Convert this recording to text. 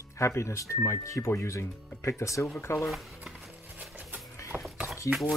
Happiness to my keyboard using. I picked a silver color keyboard.